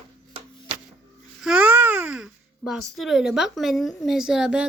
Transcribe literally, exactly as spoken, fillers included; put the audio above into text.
Ha. Bastır öyle. Bak ben mesela ben.